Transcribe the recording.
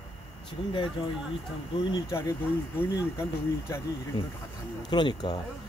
지금 내 저 노인 일자리, 노인이니까 노인 일자리 이런 거 다 다니고. 그러니까.